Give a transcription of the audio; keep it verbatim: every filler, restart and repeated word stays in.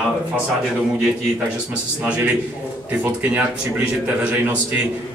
Fasádě Domu dětí, takže jsme se snažili ty fotky nějak přiblížit té veřejnosti.